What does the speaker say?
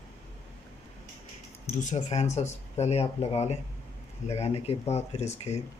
दूसरा फ़ैन सबसे पहले आप लगा लें, लगाने के बाद फिर इसके।